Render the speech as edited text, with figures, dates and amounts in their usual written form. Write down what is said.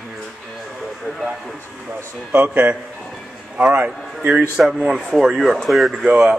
Here and go backwards and cross over. Okay. All right. Erie 714, you are cleared to go up.